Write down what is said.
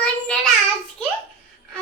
বন্ধুরা, আজকে।